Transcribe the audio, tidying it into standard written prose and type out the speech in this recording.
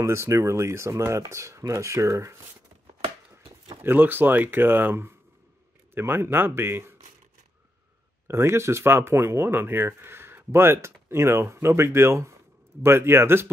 On this new release. I'm not sure. It looks like it might not be. I think it's just 5.1 on here. But, you know, no big deal. But yeah, this